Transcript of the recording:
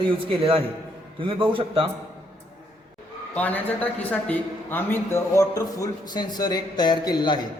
Use केलेला आहे. तुम्ही बघू शकता, पाण्याच्या टाकीसाठी आम्ही इथं वॉटरफुल सेन्सर एक तयार केलेला आहे.